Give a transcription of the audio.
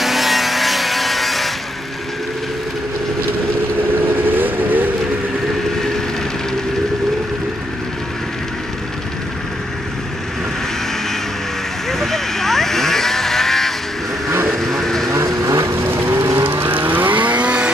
You're looking at.